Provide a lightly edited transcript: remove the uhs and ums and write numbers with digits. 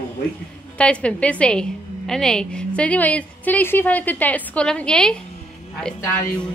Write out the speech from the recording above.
Daddy's been busy, hasn't he? So anyways, so at least you've had a good day at school, haven't you? As Daddy.